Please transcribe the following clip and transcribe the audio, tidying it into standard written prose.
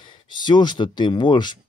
Все, что ты можешь.